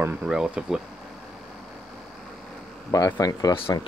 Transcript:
Relatively. But I think for this thing